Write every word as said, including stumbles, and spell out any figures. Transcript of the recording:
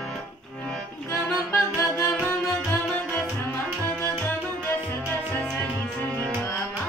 ग म प ग ग म म ग म ग स म ग ग ग म ग स ग स स नि स नि प म।